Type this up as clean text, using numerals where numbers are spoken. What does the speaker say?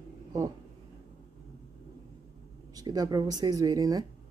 Ó. Acho que dá pra vocês verem, né?